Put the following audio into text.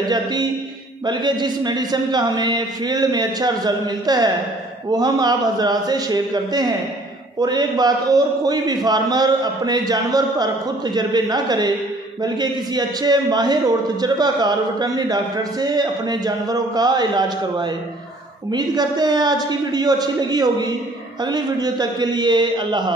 जाती, बल्कि जिस मेडिसिन का हमें फील्ड में अच्छा रिज़ल्ट मिलता है वो हम आप हज़रात से शेयर करते हैं। और एक बात और, कोई भी फार्मर अपने जानवर पर खुद तजर्बे ना करे, बल्कि किसी अच्छे माहिर और तजर्बाकार वेटरनरी डॉक्टर से अपने जानवरों का इलाज करवाए। उम्मीद करते हैं आज की वीडियो अच्छी लगी होगी। अगली वीडियो तक के लिए अल्लाह।